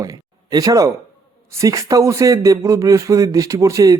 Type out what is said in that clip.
এছাড়াও সিক্সথ হাউসে দেবগুরু বৃহস্পতির দৃষ্টি পড়ছে।